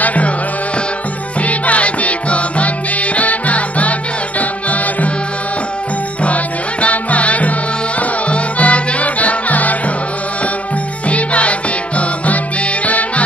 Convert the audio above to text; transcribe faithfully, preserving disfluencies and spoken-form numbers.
शिवाजीको मन्दिरमा बज्यो डमरू, बज्यो डमरू, बज्यो डमरू, शिवाजीको मन्दिरमा।